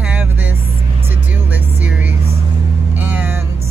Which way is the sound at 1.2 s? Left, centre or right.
Centre.